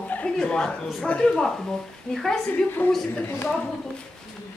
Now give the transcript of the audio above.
Поняла. Смотрю в окно. Нехай себе просит эту заботу.